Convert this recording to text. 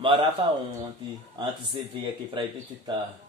Morava onde antes de vir aqui para Ibititá?